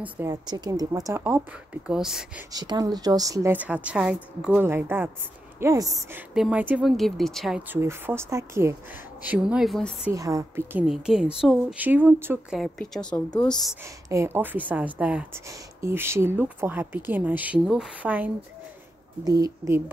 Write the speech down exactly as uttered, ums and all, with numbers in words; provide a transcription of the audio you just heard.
They are taking the matter up because she can't just let her child go like that. Yes, they might even give the child to a foster care. She will not even see her pikin again. So she even took uh, pictures of those uh, officers that if she look for her pikin and she no find the the.